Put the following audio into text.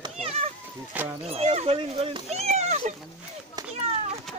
Ayo golin golin.